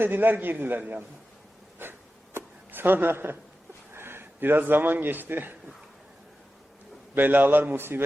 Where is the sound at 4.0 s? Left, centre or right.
Right.